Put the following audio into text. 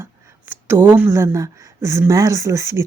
Втомлена, змерзла.